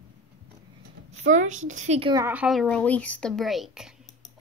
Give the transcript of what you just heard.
First, let's figure out how to release the brake.